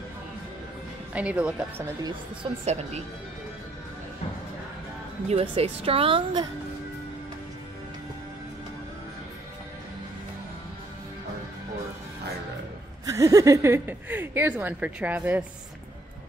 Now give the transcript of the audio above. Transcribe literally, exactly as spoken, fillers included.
I need to look up some of these. This one's seventy. U S A Strong. Hardcore Pyro. Here's one for Travis.